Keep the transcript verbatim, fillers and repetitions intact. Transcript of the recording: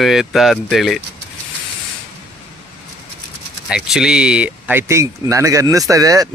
ಎತ್ತ ಅಂತೇಳಿ. Actually I think ನನಗೆ ಅನ್ನಿಸ್ತಾ ಇದೆ.